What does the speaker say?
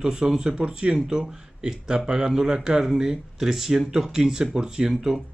311%, está pagando la carne 315%.